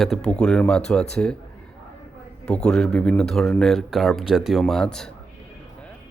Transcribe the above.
সাথে পুকুরের মাছও আছে, পুকুরের বিভিন্ন ধরনের কার্প জাতীয় মাছ।